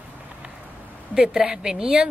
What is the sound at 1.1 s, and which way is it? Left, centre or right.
Speech, centre.